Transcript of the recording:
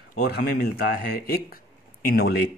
और हमें मिलता है एक इनोलेट।